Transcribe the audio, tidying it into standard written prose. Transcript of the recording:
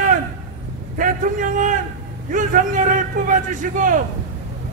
대통령은 윤석열을 뽑아주시고.